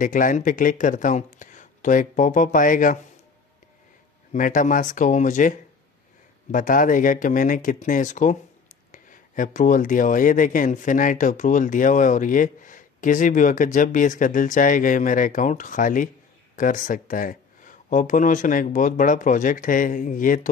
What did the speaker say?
Decline पे click करता हूँ तो एक पॉपअप आएगा मेटामास्क का, वो मुझे बता देगा कि मैंने कितने इसको अप्रूवल दिया हुआ है। ये देखें, इन्फिनाइट अप्रूवल दिया हुआ है और ये किसी भी वक्त जब भी इसका दिल चाहेगा ये मेरा अकाउंट खाली कर सकता है। ओपन ओशन एक बहुत बड़ा प्रोजेक्ट है ये तो।